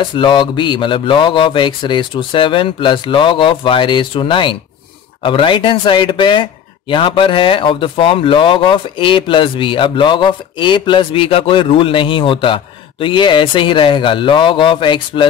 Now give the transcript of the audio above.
Log b, मतलब log of x raise to 7 plus log of y raise to 9। अब right hand side पे यहां पर है of the form log of a plus b। अब log of a plus b का कोई rule नहीं होता, तो ये ऐसे ही रहेगा, log of x plus।